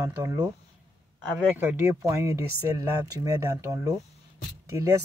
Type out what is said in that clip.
Dans ton l'eau. Avec deux poignées de sel là, tu mets dans ton l'eau. Tu laisses.